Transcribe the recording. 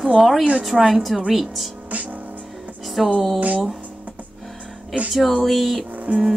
Who are you trying to reach? So actually,